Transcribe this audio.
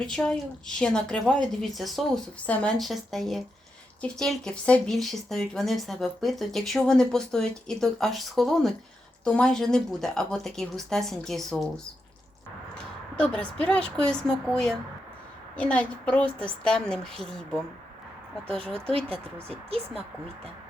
Включаю, ще накриваю, дивіться, соусу все менше стає. Тівтєльки все більші стають, вони в себе впитують. Якщо вони постоять і аж схолонуть, то майже не буде або такий густесенький соус. Добре з пюрешкою смакує і навіть просто з темним хлібом. Отож, готуйте, друзі, і смакуйте.